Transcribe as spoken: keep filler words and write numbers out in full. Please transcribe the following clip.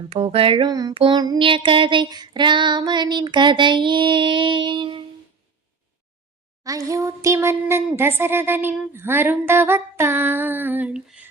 புகழும் புண்ணிய கதை ராமனின் கதையே. அயோத்தி மன்னன் தசரதனின் அருந்தவத்தால்.